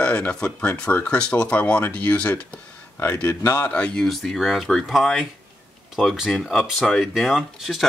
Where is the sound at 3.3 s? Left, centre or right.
Left.